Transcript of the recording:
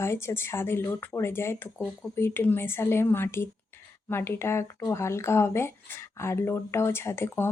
হয়, ছাদে লোড পড়ে যায়। তো কোকোপিট মেশালে মাটিটা একটু হালকা হবে আর লোডটাও ছাদে কম।